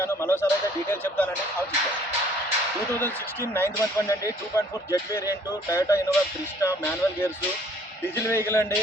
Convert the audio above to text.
మరోసారి అయితే డీటెయిల్స్ చెప్తానండి. 2016 9th month బండి అండి. 2.4 Z variant, Toyota Innova Crysta, manual gears, diesel vehicle అండి.